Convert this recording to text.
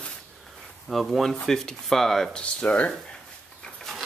Of 155 to start.